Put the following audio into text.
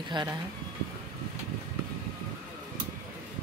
दिखा रहा है।